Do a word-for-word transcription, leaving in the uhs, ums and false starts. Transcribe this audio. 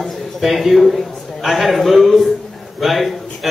Thank you. I had to move, right?